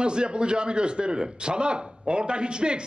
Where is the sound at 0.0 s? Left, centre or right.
Right.